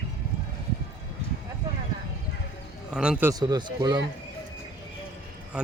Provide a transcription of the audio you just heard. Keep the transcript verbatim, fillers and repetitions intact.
அனந்தசுரஸ் குளம்.